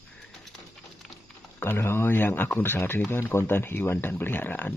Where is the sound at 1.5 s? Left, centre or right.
Left.